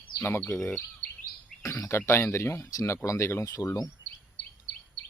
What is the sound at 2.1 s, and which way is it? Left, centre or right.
Speech, left.